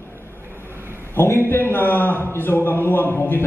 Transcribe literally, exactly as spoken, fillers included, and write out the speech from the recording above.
Hongin teng na izo gam nuam hong hi.